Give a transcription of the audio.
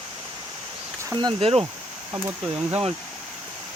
찾는 대로 한번 또 영상을.